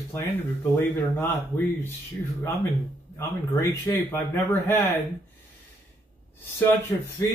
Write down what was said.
Plan, but believe it or not, I'm in great shape. I've never had such a feeling.